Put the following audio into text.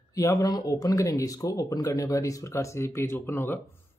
यहाँ पर हम ओपन करेंगे इसको। ओपन करने पर इस प्रकार से पेज ओपन होगा।